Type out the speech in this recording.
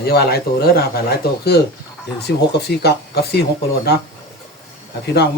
อย่าว่าหลายตัวเด้อนะครับหลายตัวคือเด่น16กับ49กับ46ไปโลดเนาะ พี่น้อง